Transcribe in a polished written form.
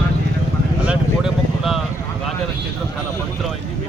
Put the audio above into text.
అలాంటి బోడెమ్మకున్న రాజన్న క్షేత్రం చాలా పవిత్రమైంది.